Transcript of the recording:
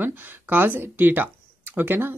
Cos theta, ఓకేనా.